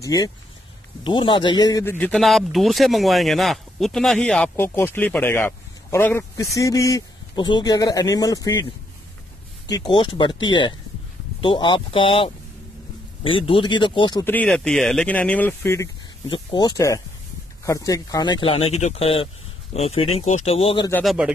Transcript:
दूर ना जाइए, जितना आप दूर से मंगवाएंगे ना उतना ही आपको कॉस्टली पड़ेगा। और अगर किसी भी पशु की अगर एनिमल फीड की कॉस्ट बढ़ती है तो आपका यदि दूध की तो कॉस्ट उतरी ही रहती है, लेकिन एनिमल फीड जो कॉस्ट है, खर्चे खाने खिलाने की जो फीडिंग कॉस्ट है वो अगर ज्यादा बढ़